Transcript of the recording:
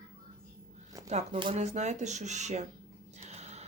Так, ну вони, знаєте, що ще?